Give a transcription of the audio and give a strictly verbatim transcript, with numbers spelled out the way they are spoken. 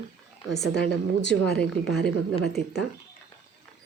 ಸಾಧಾರಣ ಮೂಜಿ ವಾರ ಎಂಕುಲು ಬಾರಿ ಬಂಗ ಬತ್ತಿತ್ತ.